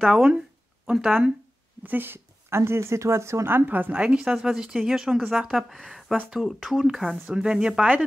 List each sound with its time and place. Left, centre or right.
0.1 s speech: centre
0.9 s speech: centre
1.8 s speech: right
3.4 s a woman's voice: right
4.0 s speech: right
4.3 s speech: centre
7.2 s speech: centre